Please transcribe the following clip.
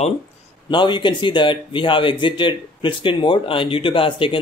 Now you can see that we have exited split screen mode and YouTube has taken